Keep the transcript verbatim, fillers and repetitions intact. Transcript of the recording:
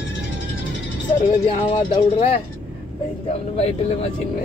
सर्वेश यहाँ वहाँ दौड़ रहा है, हमने बैठे ले मशीन में।